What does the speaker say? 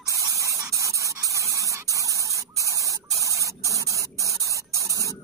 (no speech)